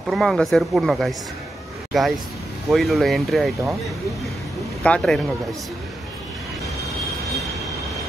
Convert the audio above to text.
அப்புறமா அங்கே செருப்பு விடணும் காய்ஸ். காய்ஸ் கோயில் உள்ள என்ட்ரி ஆகிட்டோம். காட்டுற இருங்க காய்ஸ்.